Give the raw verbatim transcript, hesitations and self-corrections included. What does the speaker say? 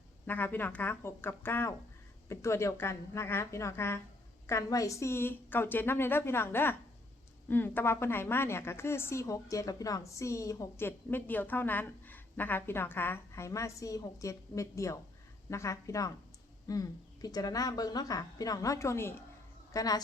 นะคะ พี่น้องคะหกกับเก้าเป็นตัวเดียวกันนะคะ พี่น้องคะกันไว้สี่เก้าเจ็ดน้ำในเด้อพี่น้องเด้อ อืมแต่ว่าเพิ่นให้มาเนี่ยก็คือสี่หกเจ็ดแล้วพี่น้องสี่หกเจ็ดเม็ดเดียวเท่านั้นนะคะ พี่น้องคะให้มาสี่หกเจ็ดเม็ดเดียวนะคะ พี่น้อง อืมพิจารณาเบิ่งเนาะค่ะ พี่น้องเนาะช่วงนี้ ก็น่า